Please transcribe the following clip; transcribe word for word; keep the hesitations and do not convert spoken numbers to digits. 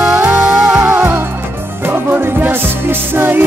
Το βοριάς φύσα.